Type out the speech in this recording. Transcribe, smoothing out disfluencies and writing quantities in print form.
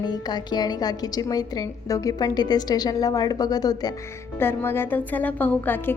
आणि काकी आणि काकीची मैत्रीण दोघी पण तिथे स्टेशनला वाट बघत होत्या. तर मग आता चला पाहू काकी.